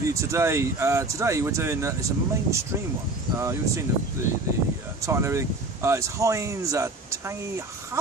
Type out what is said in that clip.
Today we're doing, it's a mainstream one. You've seen the title and everything. It's Heinz Tangy.